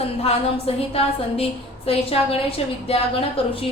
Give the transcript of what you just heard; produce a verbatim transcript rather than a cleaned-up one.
संधानम संहिता संधी सैषा गणेश विद्या गणकऋषी.